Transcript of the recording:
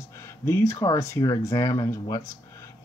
These cards here examines what's